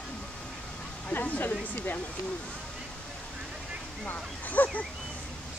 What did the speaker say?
Nein, es ist schon ein bisschen wärmer als im Nein.